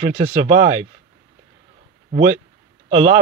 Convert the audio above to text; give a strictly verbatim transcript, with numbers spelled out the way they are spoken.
To survive. What a lot